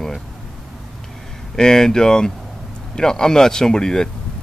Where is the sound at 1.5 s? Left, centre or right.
Centre.